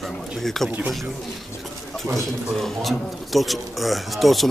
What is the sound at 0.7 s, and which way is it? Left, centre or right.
Speech, centre.